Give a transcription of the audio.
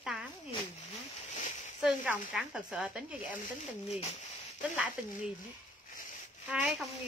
8.000 nhá. Xương rồng trắng thật sự là tính cho vậy mình tính từng nghìn, tính lại từng nghìn ấy. Hai không.